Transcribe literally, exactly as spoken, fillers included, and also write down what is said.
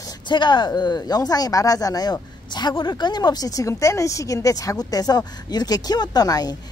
제가 어, 영상에 말하잖아요. 자구를 끊임없이 지금 떼는 시기인데 자구 떼서 이렇게 키웠던 아이.